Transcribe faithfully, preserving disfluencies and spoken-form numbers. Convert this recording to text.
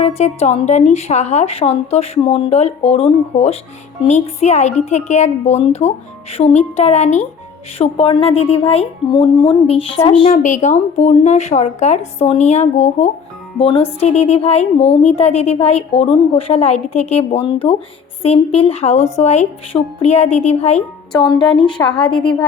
করেছে চন্দ্রানী সাহা, সন্তোষ মণ্ডল, অরুণ Ghosh, mixie ID থেকে এক বন্ধু, সুমিত্রা রানী, সুপর্ণা দিদিভাই, মুনমুন বিশ্বাস, মিনা বেগম, পূর্ণা সরকার, সোনিয়া গুহ, বনশ্রী দিদিভাই, মৌমিতা দিদিভাই, অরুণ ঘোষাল আইডি থেকে বন্ধু, সিম্পল হাউসওয়াইফ, সুপ্রিয়া দিদিভাই, চন্দ্রানী সাহা দিদিভাই।